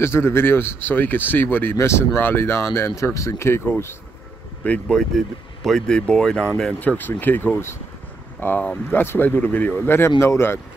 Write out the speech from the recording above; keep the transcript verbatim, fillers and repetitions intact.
Just do the videos so he could see what he missing, Riley, down there in Turks and Caicos. Big birthday, birthday boy down there in Turks and Caicos. Um, that's what I do the video. Let him know that.